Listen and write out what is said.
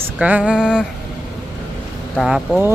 Ka. Tapos.